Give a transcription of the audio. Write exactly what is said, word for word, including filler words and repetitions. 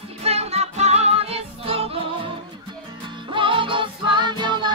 Pełna Pan jest z Tobą, błogosławiona.